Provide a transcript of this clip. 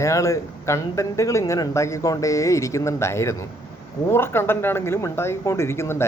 അയാൾ കണ്ടന്റുകൾ ഇങ്ങനെ ഉണ്ടാക്കിക്കൊണ്ടേ ഇരിക്കുന്നുണ്ടായിരുന്നു. കൂറ കണ്ടന്റ് ആണെങ്കിലും ഉണ്ടാക്കിക്കൊണ്ടിരിക്കുന്നുണ്ടായിരുന്നു.